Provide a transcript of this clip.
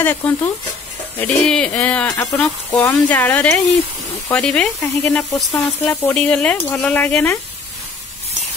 ଦେଖନ୍ତୁ, ଏଠି ଆପଣ କମ୍ ଜାଳରେ ହିଁ କରିବେ, କାହିଁକି ନା ପୋସ୍ତ ମସଲା ପୋଡ଼ିଗଲେ ଭଲ ଲାଗେ ନା।